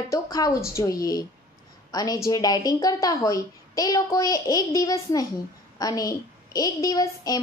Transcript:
તો ખાવું જ જોઈએ. અને જે ડાયટિંગ કરતા હોય તે લોકોએ એક દિવસ નહીં અને એક દિવસ એમ.